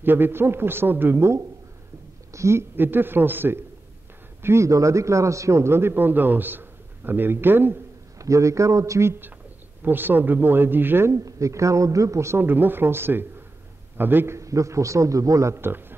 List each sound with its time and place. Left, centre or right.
0.0 s a man's voice: right
2.3 s a woman's voice: right
2.7 s a man's voice: right
4.4 s speech: right
4.6 s a man's voice: right
8.2 s a man's voice: right
9.8 s a man's voice: right
11.1 s a man's voice: right
12.4 s a man's voice: right
14.3 s a man's voice: right
15.5 s a man's voice: right